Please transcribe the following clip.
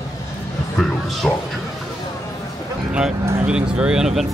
You failed the sock check. All right, everything's very uneventful.